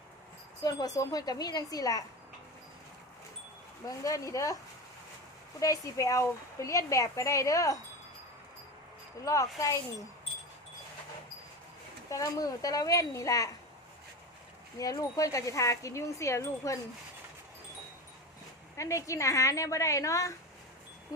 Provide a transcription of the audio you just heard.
ส่วนผสมเพิ่นก็มีจังซี่ล่ะ เบิ่งเด้อนี่เด้อ ผู้ใดสิไปเอาไปเลียนแบบก็ได้เด้อ ไปลอกใส่นี่ แต่ละมื้อแต่ละเว็นนี่ล่ะ เนี่ยลูกเพิ่นก็จะทากินอยู่จั่งซี้ล่ะลูกเพิ่น คันได้กินอาหารแน่บ่ได้เนาะ